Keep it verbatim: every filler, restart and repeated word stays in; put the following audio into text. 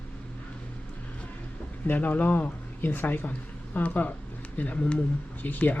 เดี๋ยวเราลอก inside ก่อนก็นี่แหละมุมๆเขี่ยๆ